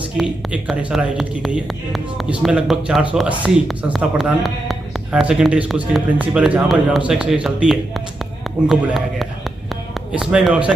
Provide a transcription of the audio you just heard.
की एक कार्यशाला आयोजित की गई है, जिसमें लगभग 480 संस्था प्रधान higher secondary schools के जो प्रिंसिपल है, जहाँ पर व्यावसायिक शिक्षा चलती है, उनको बुलाया गया है। इसमें व्यावसायिक।